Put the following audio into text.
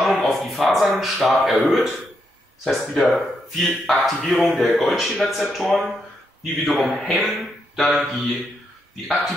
Auf die Fasern stark erhöht. Das heißt wieder viel Aktivierung der Golgi-Rezeptoren, die wiederum hemmen dann die Aktivierung.